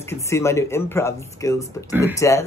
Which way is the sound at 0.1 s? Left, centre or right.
Centre.